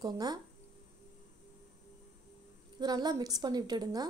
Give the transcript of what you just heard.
இது நல்லா மிக்ஸ் பண்ணி விட்டுடுங்க.